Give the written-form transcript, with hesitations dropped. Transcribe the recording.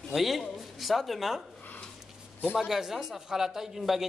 Vous voyez, ça demain, au magasin, ça fera la taille d'une baguette.